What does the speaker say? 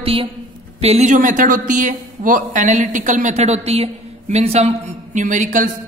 होती है। पहली जो मेथड होती है वो एनालिटिकल मेथड होती है, मीन्स हम न्यूमेरिकल।